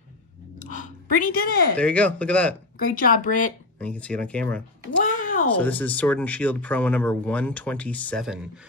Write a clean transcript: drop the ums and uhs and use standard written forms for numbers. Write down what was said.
Brittany did it. There you go. Look at that. Great job, Britt. And you can see it on camera. Wow. So this is Sword and Shield promo number 127.